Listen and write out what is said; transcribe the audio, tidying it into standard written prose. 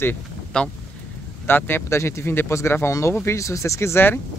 Então, dá tempo da gente vir depois gravar um novo vídeo, se vocês quiserem.